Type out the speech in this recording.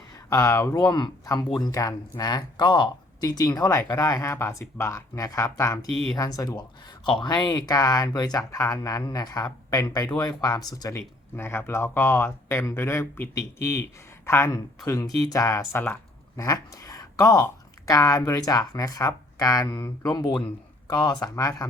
ร่วมทำบุญกันนะ ก็จริงๆ เท่าไหร่ก็ได้ 5 บาท 10 บาทนะครับ ตามที่ท่านสะดวก ขอให้การบริจาคทานนั้นนะครับ เป็นไปด้วยความสุจริตนะครับ แล้วก็เต็มไปด้วยปิติที่ท่านพึงที่จะสละนะ ก็การบริจาคนะครับ การร่วมบุญก็สามารถทำ